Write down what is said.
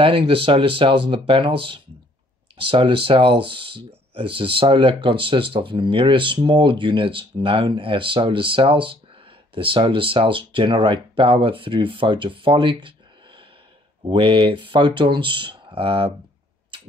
Understanding the solar cells and the panels. Solar cells, as a solar consists of numerous small units known as solar cells. The solar cells generate power through photovoltaics, where photons